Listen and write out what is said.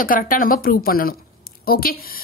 கரெக்டாக நம்ம ப்ரூவ் பண்ணணும். ஓகே.